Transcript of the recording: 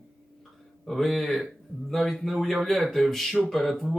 Ви навіть не уявляєте, в що перетворюється.